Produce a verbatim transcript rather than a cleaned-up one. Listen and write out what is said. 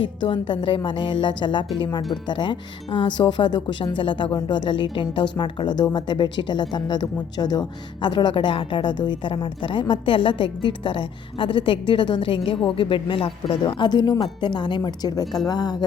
ಇತ್ತು ಅಂತಂದರೆ ಮನೆಯೆಲ್ಲ ಚಲ್ಲಾಪಿಲ್ಲಿ ಮಾಡಿಬಿಡ್ತಾರೆ. ಸೋಫಾದು ಕುಷನ್ಸ್ ಎಲ್ಲ ತಗೊಂಡು ಅದರಲ್ಲಿ ಟೆಂಟ್ ಹೌಸ್ ಮಾಡ್ಕೊಳ್ಳೋದು, ಮತ್ತು ಬೆಡ್ಶೀಟ್ ಎಲ್ಲ ತಂದು ಅದಕ್ಕೆ ಮುಚ್ಚೋದು, ಅದರೊಳಗಡೆ ಆಟ ಆಡೋದು, ಈ ಥರ ಮಾಡ್ತಾರೆ. ಮತ್ತು ಎಲ್ಲ ತೆಗ್ದಿಡ್ತಾರೆ. ಆದರೆ ತೆಗ್ದಿಡೋದು ಅಂದರೆ ಹೆಂಗೆ, ಹೋಗಿ ಬೆಡ್ ಮೇಲೆ ಹಾಕ್ಬಿಡೋದು. ಅದನ್ನು ಮತ್ತೆ ನಾನೇ ಮಡ್ಚಿಡ್ಬೇಕಲ್ವ. ಹಾಗಾಗಿ.